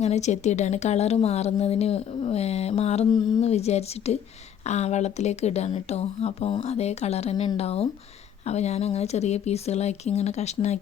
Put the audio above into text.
അങ്ങനെ ചെത്തിയിടുകയാണ്. കളറ് മാറുന്നെന്ന് വിചാരിച്ചിട്ട് ആ വെള്ളത്തിലേക്ക് ഇടുകയാണ് കേട്ടോ. അപ്പോൾ അതേ കളർ തന്നെ ഉണ്ടാവും. അപ്പോൾ ഞാനങ്ങനെ ചെറിയ പീസുകളാക്കി ഇങ്ങനെ കഷ്ണാക്കി.